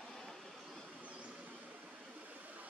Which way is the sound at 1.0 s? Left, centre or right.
Right.